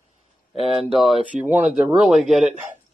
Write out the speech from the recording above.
And if you wanted to really get it